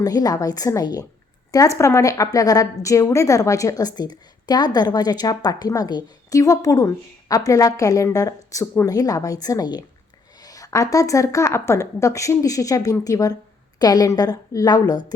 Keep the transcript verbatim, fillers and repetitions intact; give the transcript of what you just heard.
लावायचं नाही आहे. त्याचप्रमाणे आपल्या घरात जेवढे दरवाजे असतील त्या दरवाजाच्या पाठीमागे किंवा पुढून आपल्याला कॅलेंडर चुकूनही लावायचं नाही आहे. आता जर का आपण दक्षिण दिशेच्या भिंतीवर कॅलेंडर लावलं.